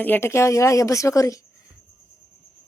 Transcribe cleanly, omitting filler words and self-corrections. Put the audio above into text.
ಎಟಕ್ಕೆ ಹೇಳ ಎಬ್ಬಸ್ಬೇಕು ಅವ್ರಿಗೆ.